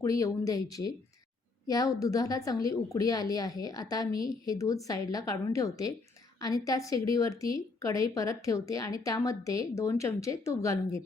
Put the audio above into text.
उकळी येऊन द्यायची. या दुधाला चांगली उकळी आली आहे. आता मी हे दूध साईडला काढून ठेवते आणि त्याच शेगडीवरती कढई परत ठेवते आणि त्यामध्ये 2 चमचे तूप घालून घेते.